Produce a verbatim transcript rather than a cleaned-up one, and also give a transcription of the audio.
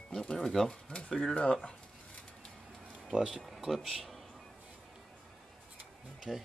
Nope, there we go. I figured it out. Plastic clips. Okay.